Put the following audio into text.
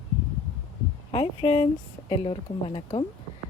Hi friends, எல்லோருக்கும் வணக்கம்.